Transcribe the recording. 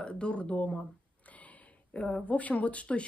дурдома. В общем, вот что еще.